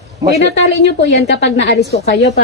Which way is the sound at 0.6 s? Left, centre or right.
Left.